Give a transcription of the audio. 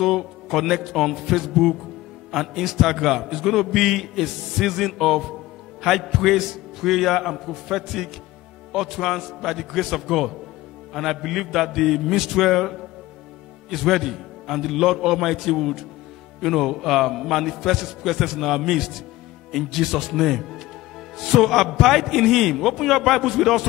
Connect on Facebook and Instagram. It's going to be a season of high praise, prayer, and prophetic utterance by the grace of God. And I believe that the minstrel is ready, and the Lord Almighty would manifest His presence in our midst in Jesus' name. So abide in Him. Open your Bibles with us.